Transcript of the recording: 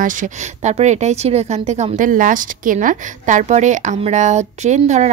আসে। তারপরে এটাই ছিল এখান থেকে আমাদের লাস্ট কেনার। তারপরে আমরা ট্রেন ধরার।